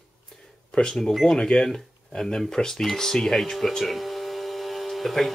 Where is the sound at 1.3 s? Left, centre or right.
Centre.